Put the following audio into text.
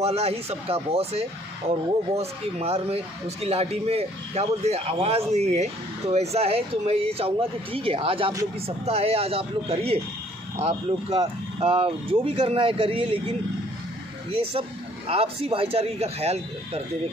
वाला ही सबका बॉस है और वो बॉस की मार में, उसकी लाठी में क्या बोलते हैं, आवाज़ नहीं है। तो ऐसा है, तो मैं ये चाहूँगा कि ठीक है, आज आप लोग की सत्ता है, आज आप लोग करिए, आप लोग का जो भी करना है करिए, लेकिन ये सब आपसी भाईचारे का ख्याल करते हुए।